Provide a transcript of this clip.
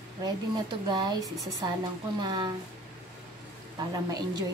Ready na to guys. Isasalang ko na para ma-enjoy.